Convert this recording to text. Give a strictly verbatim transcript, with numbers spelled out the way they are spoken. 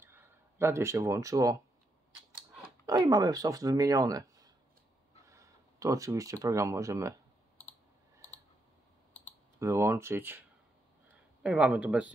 Radio się włączyło. No i mamy soft wymieniony. Tu oczywiście program możemy wyłączyć. No i mamy tu obecnie.